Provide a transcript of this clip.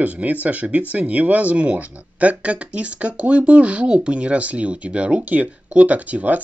Разумеется, ошибиться невозможно, так как из какой бы жопы ни росли у тебя руки, код активации.